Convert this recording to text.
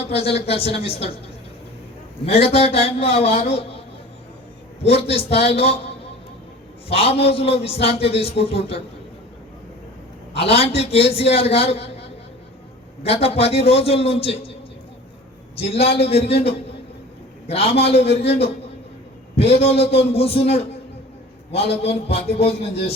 ప్రజలకు దర్శనమిస్తాడు. మిగతా టైంలో వారు పూర్తి స్థాయిలో ఫామ్ హౌస్లో విశ్రాంతి తీసుకుంటూ ఉంటాడు. అలాంటి కేసీఆర్ గారు గత 10 రోజుల నుంచి జిల్లాలు తిరిగిండు, గ్రామాలు తిరిగిండు, పేదోళ్ళతో కూర్చున్నాడు, వాళ్ళతో బంతి భోజనం చేసి.